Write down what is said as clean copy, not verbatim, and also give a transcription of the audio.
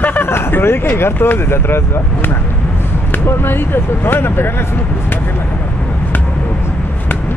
Pero hay que llegar todos desde atrás, ¿verdad? Una. Formaditos. No vayan a pegarle al suelo porque se va a caer la cámara.